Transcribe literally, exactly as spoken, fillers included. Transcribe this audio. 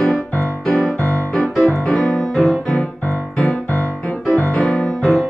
(no speech)